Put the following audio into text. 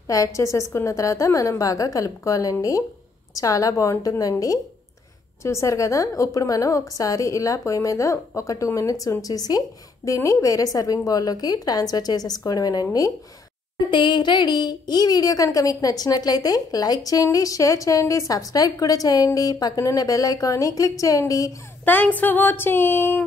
Add చేసేసుకున్న తర్వాత మనం బాగా కలుపుకోవాలండి. చాలా బాగుంటుందండి. చూసారు కదా, ఇప్పుడు మనం ఒకసారి ఇలా పొయ్యి మీద ఒక 2 మినిట్స్ ఉంచేసి దీన్ని వేరే సర్వింగ్ బౌల్లోకి ట్రాన్స్ఫర్ చేసేసుకోవడమేనండి. అంతే, రెడీ. ఈ వీడియో కనుక మీకు నచ్చినట్లయితే లైక్ చేయండి, షేర్ చేయండి, సబ్స్క్రైబ్ కూడా చేయండి. పక్కనున్న బెల్ ఐకాన్ని క్లిక్ చేయండి. Thanks for watching.